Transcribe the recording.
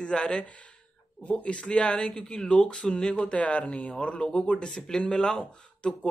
आ रहे हैं, वो इसलिए आ रहे हैं क्योंकि लोग सुनने को तैयार नहीं है। और लोगों को डिसिप्लिन में लाओ तो।